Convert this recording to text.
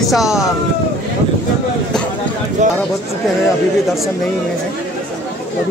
12 बज चुके हैं, अभी भी दर्शन नहीं हुए हैं।